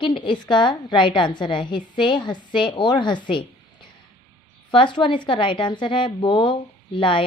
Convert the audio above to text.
इसका right answer है? हिस्से, हस्से और हंसे। फर्स्ट वन इसका राइट आंसर है। बोलाया।